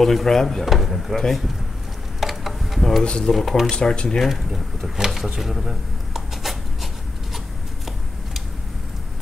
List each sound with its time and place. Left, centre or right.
0.0 s speech: centre
0.7 s speech: centre
1.1 s speech: centre
2.1 s a sound: centre
3.0 s speech: left
3.3 s speech: centre
3.7 s speech: left
4.2 s speech: centre
4.9 s a sound: centre